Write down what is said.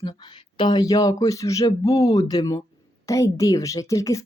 Та якось вже будемо. Та йди вже, тільки.